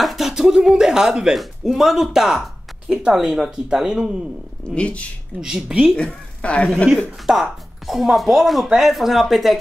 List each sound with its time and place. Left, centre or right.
0.0 s speech: centre
0.3 s speech: centre
4.7 s speech: left
5.4 s speech: centre
5.9 s a woman's voice: left
7.2 s speech: centre